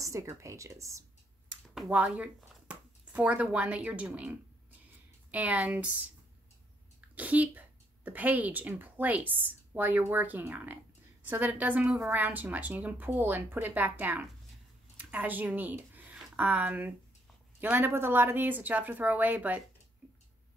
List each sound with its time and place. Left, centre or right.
0.0 s speech: right
1.9 s speech: right
7.2 s speech: right